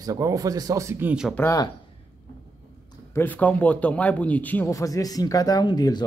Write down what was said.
Agora eu vou fazer só o seguinte, ó, pra ele ficar um botão mais bonitinho, eu vou fazer assim cada um deles, ó.